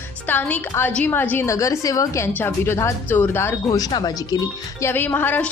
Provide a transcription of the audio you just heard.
स्थानिक आजी माजी नगरसेवक यांच्या विरोधात जोरदार घोषणाबाजी केली. यावेळी महाराष्ट्र.